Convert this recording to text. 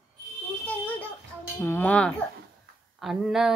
ಅಮ್ಮ ಅಣ್ಣ.